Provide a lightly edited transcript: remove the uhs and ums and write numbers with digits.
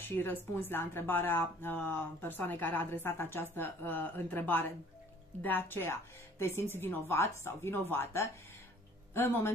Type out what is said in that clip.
Și răspuns la întrebarea persoanei care a adresat această întrebare. De aceea, te simți vinovat sau vinovată în momentul